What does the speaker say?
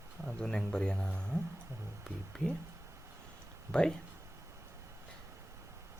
ಅದನ್ನು ಹೆಂಗೆ ಬರೆಯೋಣ? OPP by.